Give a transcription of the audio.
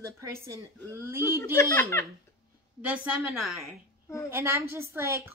The person leading the seminar. And I'm just like,